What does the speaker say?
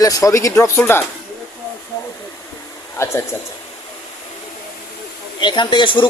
সবই কি drop shoulder? আচ্ছা আচ্ছা আচ্ছা, এখান থেকে শুরু।